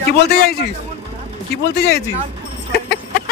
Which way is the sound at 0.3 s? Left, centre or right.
Left.